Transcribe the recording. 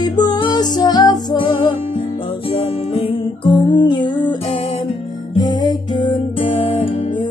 Bước xa vời, bảo rằng mình cũng như em, hết tương tàn.